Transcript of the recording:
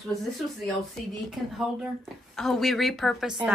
This was the old CD holder. Oh, we repurposed that.